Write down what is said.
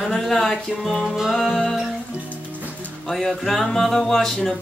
Kinda like your mama or your grandmother washing a.